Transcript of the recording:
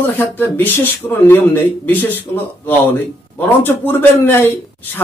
ক্ষেত্রে বিশেষ কোনো নিয়ম নেই, বিশেষ কোনো দোয়াও নেই, বরঞ্চ পূর্বের ন্যায়।